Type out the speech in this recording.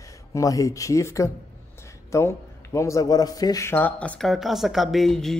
Uma retífica. Então, vamos agora fechar as carcaças. Acabei de